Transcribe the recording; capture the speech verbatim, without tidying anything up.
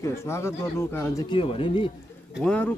स्वागत गर्नुको कारण चाहिँ के हो भने नि उहाँहरू।